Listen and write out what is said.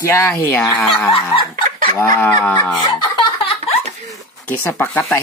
क्या है यार? Wow. कैसा पकाता है?